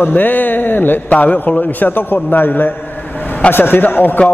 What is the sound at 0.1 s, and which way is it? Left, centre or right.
A man's voice, left.